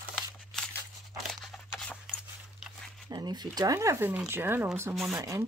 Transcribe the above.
And if you don't have any journals and want to